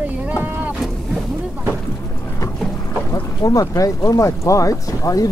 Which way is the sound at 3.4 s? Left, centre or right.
Left.